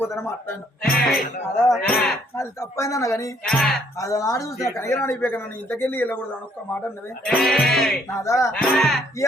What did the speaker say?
పోతాను మాట్లాడు. అదా అది తప్పైందన్న కానీ అది నాడు చూసిన కనికరాని నన్ను ఇంతకెళ్ళి వెళ్ళకూడదు అని ఒక్క మాట అన్నవే నాదా.